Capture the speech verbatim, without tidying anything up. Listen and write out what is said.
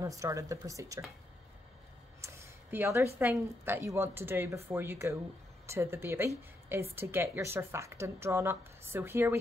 Have started the procedure. The other thing that you want to do before you go to the baby is to get your surfactant drawn up. So here we